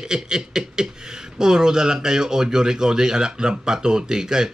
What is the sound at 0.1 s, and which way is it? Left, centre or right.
Speech, centre.